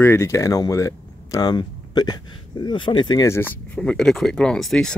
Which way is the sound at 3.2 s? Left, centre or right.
Left.